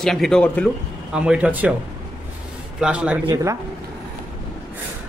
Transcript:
ଆମେ ଭିଡ଼ିଓ କରୁଥିଲୁ ଆଉ ମୁଁ ଏଇଠି ଅଛି ଆଉ ଫ୍ଲାସ୍ ଲାଗିକି ହେଇଥିଲା।